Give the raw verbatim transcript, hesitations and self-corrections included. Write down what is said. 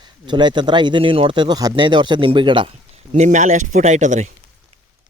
ಚಲೋ ಐತಂದ್ರೆ ಇದು ನೀವು ನೋಡ್ತಾ ಇದ್ದು ಹದಿನೈದು ವರ್ಷದ ನಿಂಬೆ ಗಿಡ. ನಿಮ್ಮ ಮ್ಯಾಲೆ ಎಷ್ಟು ಫುಟ್ ಹೈಟ್ ಅದ ರೀ?